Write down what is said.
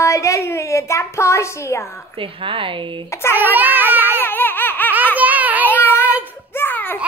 這是得棵樹啊。 Say hi.